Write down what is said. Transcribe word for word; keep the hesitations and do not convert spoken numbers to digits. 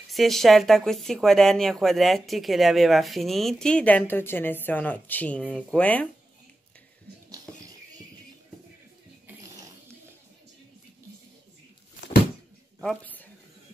Si è scelta questi quaderni a quadretti che li aveva finiti, dentro ce ne sono cinque. Ops.